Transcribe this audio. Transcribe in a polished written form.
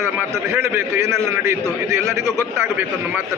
ಮಾತನ್ನು ಹೇಳಬೇಕು, ಏನೆಲ್ಲ ನಡೆಯಿತು, ಇದು ಎಲ್ಲರಿಗೂ ಗೊತ್ತಾಗಬೇಕು ಅನ್ನೋ ಮಾತನ್ನು.